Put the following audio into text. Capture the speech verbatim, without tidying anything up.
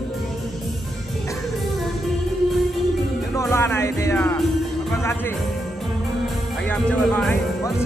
Những đôi loa này thì nó có giá trị, anh em chơi mãi vẫn.